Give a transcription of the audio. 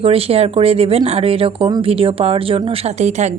করে শেয়ার করে দেবেন। আর এরকম ভিডিও পাওয়ার জন্য সাথেই থাকবেন।